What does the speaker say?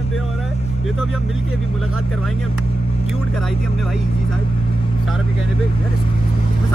हो रहा है ये तो अभी हम मिल के अभी मुलाकात करवाएंगे। ट्यून कराई थी हमने भाई इजी साहब शाहरुख के कहने पे यार।